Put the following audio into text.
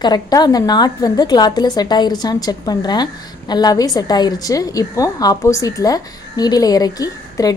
கரெக்டாக அந்த நாட் வந்து கிளாத்தில் செட் ஆயிருச்சான்னு செக் பண்ணுறேன். நல்லாவே செட் ஆயிருச்சு. இப்போது ஆப்போசிட்டில் நீடில் இறக்கி த்ரெட்.